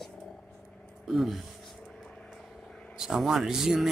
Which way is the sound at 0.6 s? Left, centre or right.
Centre.